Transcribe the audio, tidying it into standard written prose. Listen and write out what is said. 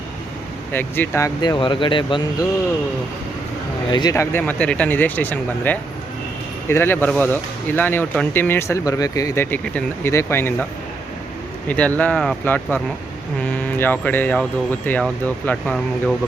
Exit ಆಗದೆ ಹೊರಗಡೆ ಬಂದು, ಎಕ್ಸಿಟ್ ಆಗದೆ ಮತ್ತೆ ರಿಟರ್ನ್ ಇದೇ ಸ್ಟೇಷನ್ಗೆ ಬಂದರೆ ಇದರಲ್ಲೇ ಬರ್ಬೋದು. ಇಲ್ಲ, ನೀವು 20 ಮಿನಿಟ್ಸಲ್ಲಿ ಬರಬೇಕು ಇದೇ ಟಿಕೆಟಿಂದ, ಇದೇ ಕಾಯಿನಿಂದ. ಇದೆಲ್ಲ ಪ್ಲಾಟ್ಫಾರ್ಮು, ಯಾವ ಕಡೆ ಯಾವುದು ಹೋಗುತ್ತೆ, ಯಾವುದು ಪ್ಲಾಟ್ಫಾರ್ಮ್ಗೆ ಹೋಗ್ಬೇಕು.